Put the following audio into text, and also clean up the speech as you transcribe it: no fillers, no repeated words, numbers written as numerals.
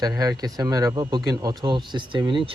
Herkese merhaba. Bugün Autohold sisteminin